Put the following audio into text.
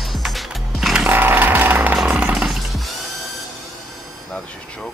Nein, das ist Joke.